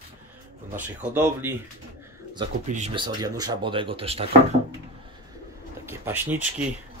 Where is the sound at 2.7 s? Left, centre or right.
Right.